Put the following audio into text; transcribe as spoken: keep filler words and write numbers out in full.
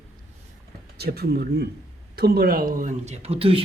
제품은 톰 브라운 이제 보트.